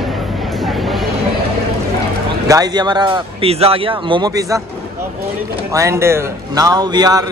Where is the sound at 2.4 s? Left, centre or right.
Centre.